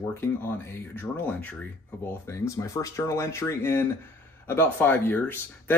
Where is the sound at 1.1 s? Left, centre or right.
Centre.